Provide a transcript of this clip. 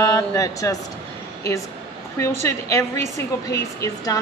That just is quilted. Every single piece is done.